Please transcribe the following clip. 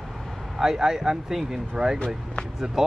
I'm thinking, right? Like it's a